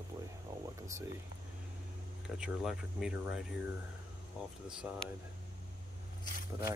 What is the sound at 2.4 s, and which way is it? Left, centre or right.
Speech, centre.